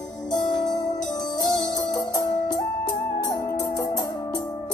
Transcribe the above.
(no speech)